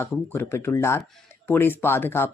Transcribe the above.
குறிப்பிட்டுள்ளார். போலீஸ் பாதுகாப்பு.